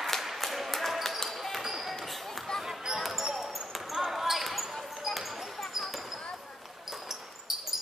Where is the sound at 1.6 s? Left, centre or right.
Centre.